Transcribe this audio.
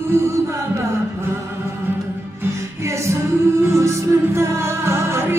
Rumah Bapa, Yesus mentari.